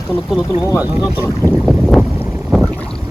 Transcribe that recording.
তোলো তোলো তোলো মামা, তোলো।